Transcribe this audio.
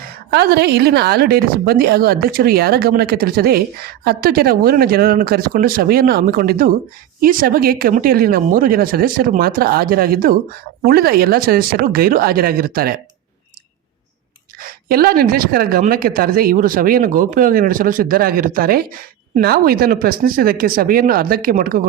ಆದರೆ ಇಲ್ಲಿನ ಹಾಲು ಡೈರಿ ಸಿಬ್ಬಂದಿ ಹಾಗೂ ಅಧ್ಯಕ್ಷರು ಯಾರ ಗಮನಕ್ಕೆ ತಿಳಿಸದೆ 10 ಜನ ಊರಿನ ಜನರನ್ನು ಕರೆಸಿಕೊಂಡು ಸಭೆಯನ್ನು ಹಮ್ಮಿಕೊಂಡಿದ್ದು, ಈ ಸಭೆಗೆ ಕಮಿಟಿಯಲ್ಲಿನ ಮೂರು ಜನ ಸದಸ್ಯರು ಮಾತ್ರ ಹಾಜರಾಗಿದ್ದು, ಉಳಿದ ಎಲ್ಲ ಸದಸ್ಯರು ಗೈರು ಹಾಜರಾಗಿರುತ್ತಾರೆ. ಎಲ್ಲ ನಿರ್ದೇಶಕರ ಗಮನಕ್ಕೆ ತರದೆ ಇವರು ಸಭೆಯನ್ನು ಗೌಪ್ಯವಾಗಿ ನಡೆಸಲು ಸಿದ್ಧರಾಗಿರುತ್ತಾರೆ. ನಾವು ಇದನ್ನು ಪ್ರಶ್ನಿಸಿದ್ದಕ್ಕೆ ಸಭೆಯನ್ನು ಅರ್ಧಕ್ಕೆ ಮೊಟಕುಗೊಳಿಸಿ.